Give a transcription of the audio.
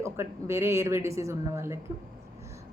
ఒక వేరే airway disease ఉన్న వాళ్ళకి.